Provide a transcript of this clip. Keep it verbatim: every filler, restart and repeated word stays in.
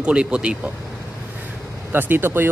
Kulay puti po. Tapos dito po yung